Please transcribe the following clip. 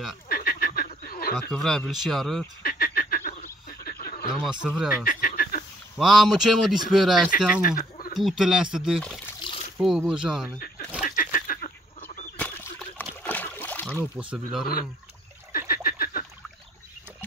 Dacă vrea, vi-l și arăt. Dar numai să vrea asta. Mamă, ce mă disperă astea, mă. Putele astea de... O, bă, Jane. Dar nu pot să vi-l arăt.